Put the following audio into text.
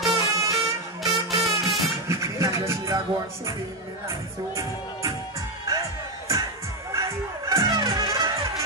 Me and she a go and shoot in me night so.